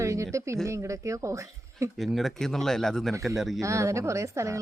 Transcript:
കഴിഞ്ഞിട്ട് പിന്നെ എങ്ങടൊക്കെയോ പോകാൻ. എങ്ങടൊക്കെന്നുള്ളതല്ല, അത് നിനക്കല്ലേ അറിയാം. അതിന്റെ കുറേ സ്ഥലങ്ങൾ.